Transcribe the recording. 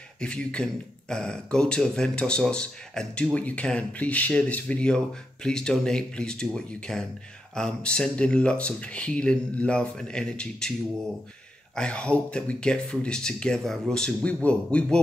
If you can go to EventASOS and do what you can, please share this video, please donate, please do what you can. Sending lots of healing, love and energy to you all. I hope that we get through this together real soon. We will.